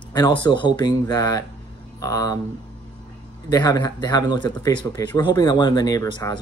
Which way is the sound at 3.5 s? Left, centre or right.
Centre.